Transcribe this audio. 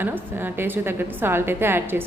Taste తగ్గట్టు salt అయితే add.